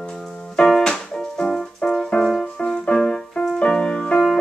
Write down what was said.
(no speech)